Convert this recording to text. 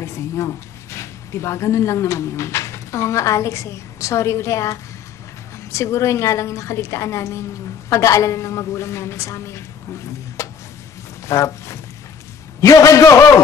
Sa inyo. Diba? Ganun lang naman yun. Oo nga, Alex eh. Sorry uli ah. Siguro yun nga lang yung nakaligtaan namin, yung pag-aalala ng magulang namin sa amin. You can go home!